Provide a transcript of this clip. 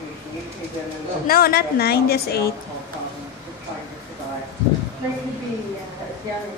No, not 9, just 8. They could be as young.